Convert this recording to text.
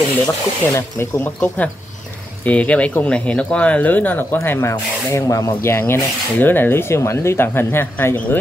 Cung để bắt cúc nha nè, bẫy cung bắt cúc ha. Thì cái bẫy cung này thì nó có lưới, nó là có hai màu, màu đen và màu vàng nha nè. Thì lưới này lưới siêu mảnh, lưới tàng hình ha, hai dòng lưới.